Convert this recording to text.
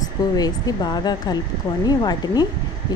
పసుపు వేసి బాగా కలుపుకొని వాటిని.